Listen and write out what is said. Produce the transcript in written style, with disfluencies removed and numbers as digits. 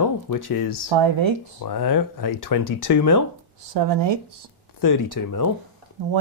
which is 5/8. Wow, a 22mm, 7/8, 32mm,